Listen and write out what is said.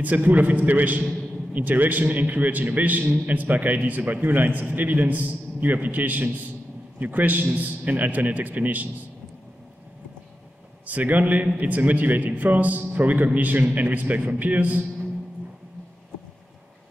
It's a pool of inspiration. Interaction encourages innovation and spark ideas about new lines of evidence, new applications, new questions, and alternate explanations. Secondly, it's a motivating force for recognition and respect from peers.